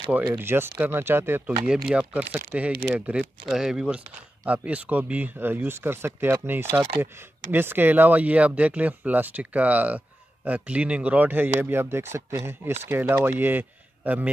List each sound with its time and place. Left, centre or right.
0.3 s speech: right
1.7 s speech: centre
4.5 s a man's voice: centre